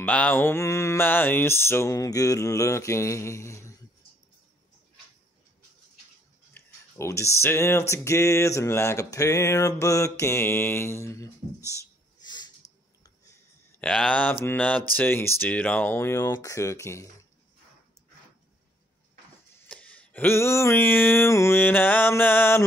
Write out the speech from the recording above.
My, oh my, you're so good looking. Hold yourself together like a pair of bookends. I've not tasted all your cooking. Who are you? And I'm not.